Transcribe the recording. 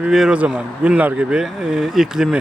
Bir yer o zaman. Günler gibi iklimi.